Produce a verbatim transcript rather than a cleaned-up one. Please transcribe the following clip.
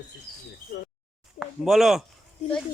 বলো।